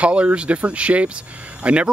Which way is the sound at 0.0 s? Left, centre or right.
Right.